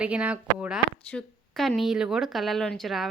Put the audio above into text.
జరిగినా కూడా చుక్క నీళ్ళు కూడా కళ్ళలో నుంచి.